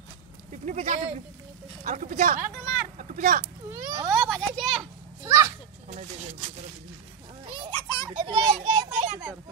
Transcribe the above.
টিপনি pay যা, টিপনি। আর একটু পিছা, একটু পিছা। ও বাজাইছে।